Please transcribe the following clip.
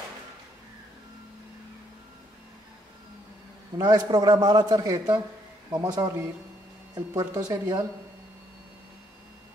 Una vez programada la tarjeta, vamos a abrir el puerto serial.